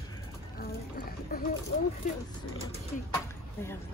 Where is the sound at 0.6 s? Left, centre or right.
Left.